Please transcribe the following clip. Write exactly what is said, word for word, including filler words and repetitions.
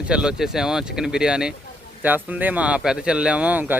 చెల్లి వచ్చేసేమో చికెన్ బిర్యానీ చేస్తుంది. మా పెద్ద చెల్లెమో ఇంకా.